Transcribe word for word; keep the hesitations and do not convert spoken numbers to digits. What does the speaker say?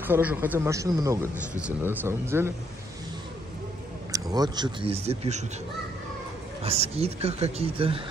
Хорошо, хотя машин много, действительно, на самом деле. Вот что-то везде пишут о скидках какие-то.